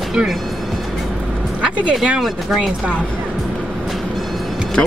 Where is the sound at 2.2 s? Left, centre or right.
Centre.